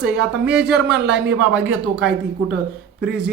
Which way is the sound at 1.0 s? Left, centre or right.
Right.